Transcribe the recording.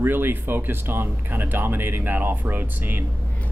Really focused on kind of dominating that off-road scene.